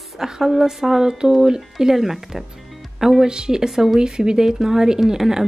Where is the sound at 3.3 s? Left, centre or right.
Centre.